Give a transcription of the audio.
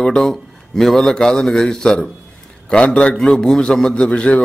ఇవ్వటం మీ వల్ల కాదని గ్రహిస్తారు. కాంట్రాక్టులు, భూమి సంబంధిత విషయ.